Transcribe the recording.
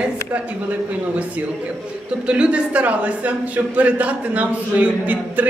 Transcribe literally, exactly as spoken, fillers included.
І Великої Новосілки. Тобто люди старалися, щоб передати нам свою підтримку.